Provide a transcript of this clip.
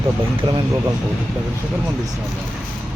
భయంకరమైన రోగాలు పోదు. షుగర్ మందు ఇస్తున్నారు.